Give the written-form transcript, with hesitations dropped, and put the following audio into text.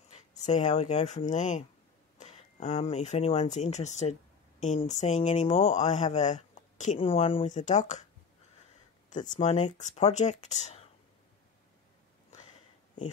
See how we go from there. If anyone's interested in seeing any more, I have a kitten one with a duck. That's my next project.